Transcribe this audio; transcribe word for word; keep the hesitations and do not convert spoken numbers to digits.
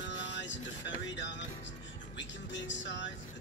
Lies into fairy dust, and we can pick sides.